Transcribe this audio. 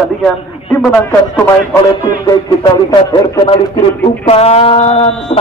Pertandingan dimenangkan pemain oleh tim B. Kita lihat Erkan Ali kirim umpan.